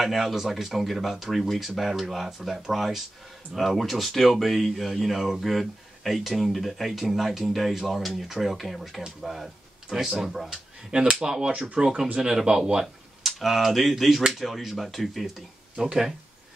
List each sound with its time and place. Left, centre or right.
0.0 s speech: centre
9.8 s speech: centre
10.9 s speech: centre